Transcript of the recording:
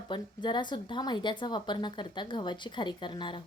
आपण जरासुद्धा मैद्याचा वापर न करता गव्हाची खारी करणार आहोत.